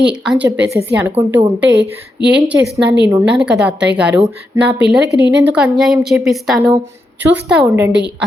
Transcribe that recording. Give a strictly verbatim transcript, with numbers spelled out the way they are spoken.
అని చెప్పేసేసి అనుకుంటూ ఉంటే, ఏం చేసినా నేనున్నాను కదా అత్తయ్య గారు, నా పిల్లలకి నేనెందుకు అన్యాయం చేపిస్తాను, చూస్తూ ఉండండి.